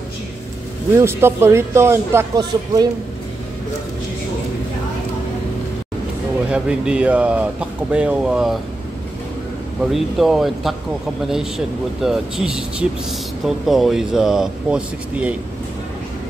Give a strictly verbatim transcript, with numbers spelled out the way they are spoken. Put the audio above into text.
Wheelstop Burrito and Taco Supreme. So we're having the uh, Taco Bell uh, burrito and taco combination with the cheesy chips. Total is uh, four sixty-eight.